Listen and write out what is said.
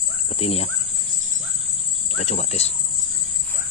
Seperti ini ya. Kita coba tes.